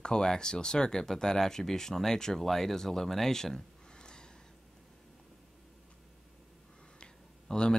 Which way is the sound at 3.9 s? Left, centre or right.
Centre.